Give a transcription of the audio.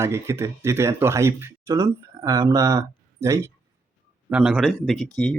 আগে খেতে, যেহেতু এত হাইপ। চলুন আমরা যাই রান্নাঘরে, দেখি কি।